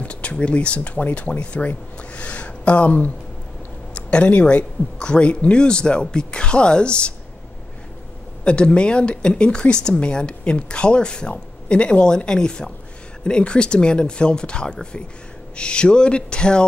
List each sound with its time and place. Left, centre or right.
0.0 s speech: left
2.1 s a sound: left
3.9 s speech: left
8.5 s speech: centre